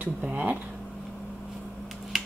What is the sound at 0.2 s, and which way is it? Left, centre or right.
Speech, right.